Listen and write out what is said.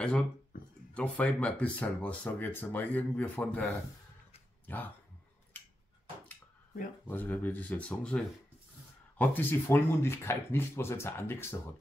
Also, da fehlt mir ein bisschen was, sag ich jetzt einmal, irgendwie von der, ja, weiß ich nicht, wie ich das jetzt sagen soll. Hat diese Vollmundigkeit nicht, was jetzt ein Andechser hat.